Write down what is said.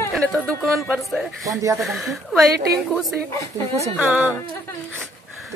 मैंने तो दुकान पर से। कौन दिया था धमकी? वही टिंकू सिंह। टिंकू सिंह। हाँ।